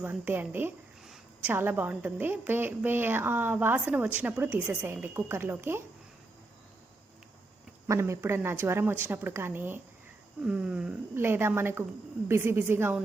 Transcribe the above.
అంతే అండి, చాలా బాగుంటుంది. వాసన వచ్చినప్పుడు తీసేసేయండి కుక్కర్లోకి. మనం ఎప్పుడన్నా జ్వరం వచ్చినప్పుడు కానీ, లేదా మనకు బిజీ బిజీగా.